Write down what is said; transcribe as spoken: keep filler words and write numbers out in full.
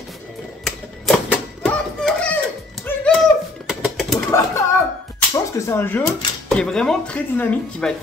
Oh purée, truc de ouf. Je pense que c'est un jeu qui est vraiment très dynamique, qui va être